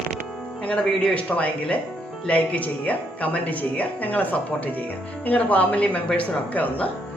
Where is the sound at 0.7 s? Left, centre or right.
Left.